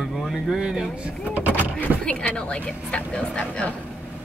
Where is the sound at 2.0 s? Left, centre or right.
Left.